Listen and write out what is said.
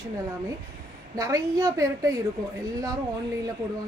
எல்லாமே நிறையா பேர்கிட்ட இருக்கும். எல்லாரும் ஆன்லைனில் போடுவாங்க.